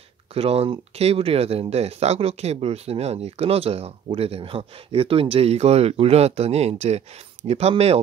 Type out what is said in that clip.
그런 케이블이라 되는데 싸구려 케이블을 쓰면 이 끊어져요. 오래되면. 이게 또 이제 이걸 올려놨더니 이제 이게 판매